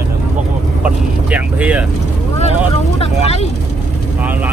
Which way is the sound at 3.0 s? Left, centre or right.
Left.